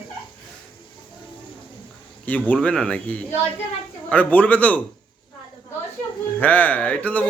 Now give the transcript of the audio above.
কিছু বলবে না নাকি? লজ্জা পাচ্ছে। আরে বলবে তো। হ্যাঁ, এটা তো।